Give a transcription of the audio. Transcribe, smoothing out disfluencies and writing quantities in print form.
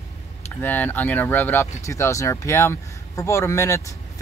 And then I'm gonna rev it up to 2,000 RPM for about a minute.